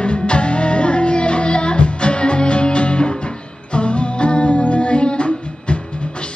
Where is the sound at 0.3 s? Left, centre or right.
Left.